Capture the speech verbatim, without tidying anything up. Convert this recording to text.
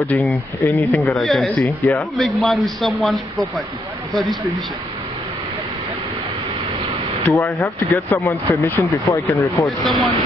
Recording anything that I can see. Yeah. You make money with someone's property without his permission. Do I have to get someone's permission before I can record? Someone.